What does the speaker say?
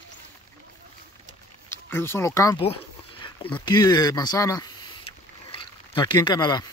Esos son los campos. Aquí manzana. Aquí en Canadá.